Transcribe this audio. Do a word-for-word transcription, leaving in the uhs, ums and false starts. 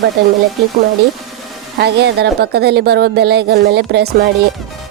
Button ಮೇಲೆ click ಮಾಡಿ. ಹಾಗೆ ಅದರ ಪಕ್ಕದಲ್ಲಿ ಬರುವ ಬೆಲ್ ಐಕನ್ ಮೇಲೆ ಪ್ರೆಸ್ ಮಾಡಿ.